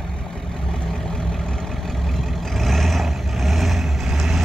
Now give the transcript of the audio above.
(no speech)